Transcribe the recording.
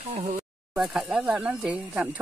Ba kal·a ba nangde.